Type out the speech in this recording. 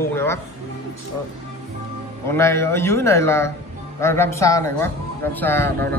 Này bác. Còn này ở dưới này là Ramsa này bác, Ramsa đâu.